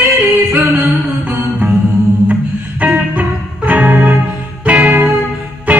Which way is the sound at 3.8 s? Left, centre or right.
Centre.